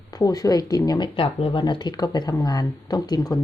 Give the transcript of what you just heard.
ผู้ช่วยกินยังไม่กลับเลยวันอาทิตย์ก็ไปทำงาน ต้องกินคน